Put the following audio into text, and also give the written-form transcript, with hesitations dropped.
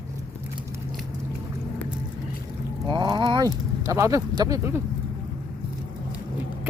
โอ้ยจับเราเร็วจับรีบเร็ว